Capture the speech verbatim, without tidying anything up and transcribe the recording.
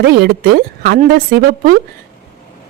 அதை எடுத்து அந்த சிவப்பு.